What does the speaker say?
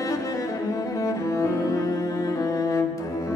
(no speech)